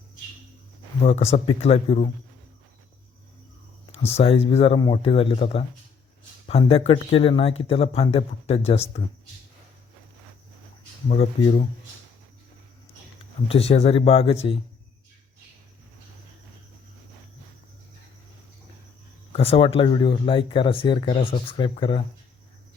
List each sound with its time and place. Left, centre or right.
1.0 s speech: left
4.1 s speech: left
11.1 s speech: left
13.5 s speech: left
19.3 s speech: left